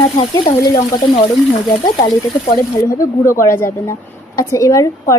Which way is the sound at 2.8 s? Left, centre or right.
Left.